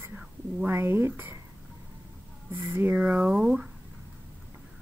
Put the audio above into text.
White, 0.